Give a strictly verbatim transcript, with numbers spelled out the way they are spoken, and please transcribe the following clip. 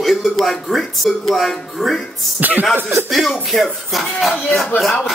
It looked like grits. Looked like grits. And I just still kept. Yeah, yeah, but I was.